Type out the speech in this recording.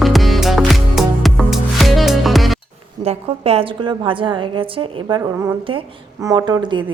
দেখো পেঁয়াজগুলো ভাজা হয়ে গেছে, এবার ওর মধ্যে মটর দিয়ে।